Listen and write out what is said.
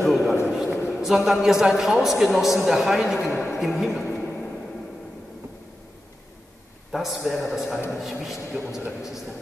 Bürgerrecht, sondern ihr seid Hausgenossen der Heiligen im Himmel. Das wäre das eigentlich Wichtige unserer Existenz.